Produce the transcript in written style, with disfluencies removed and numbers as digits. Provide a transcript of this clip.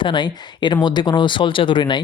নাই, এর মধ্যে কোনো ছলচাতুরি নাই।